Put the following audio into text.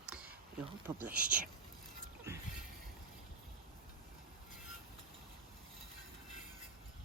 Його поближче.